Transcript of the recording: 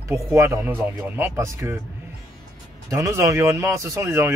Pourquoi dans nos environnements? Parce que dans nos environnements, ce sont des environnements.